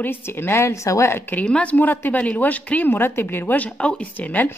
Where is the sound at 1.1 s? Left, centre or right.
Left.